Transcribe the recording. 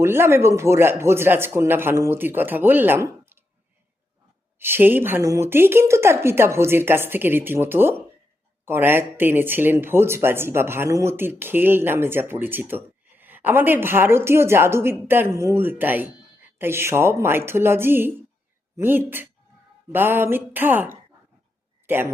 বললাম এবং ভোজরাজকন্যা ভানুমতির কথা বললাম, সেই ভানুমতিই কিন্তু তার পিতা ভোজের কাছ থেকে রীতিমতো করায়ত্তে এনেছিলেন ভোজবাজি বা ভানুমতির খেল নামে যা পরিচিত। আমাদের ভারতীয় জাদুবিদ্যার মূল তাই। তাই সব মাইথোলজি মিথ বা মিথ্যা তেমন।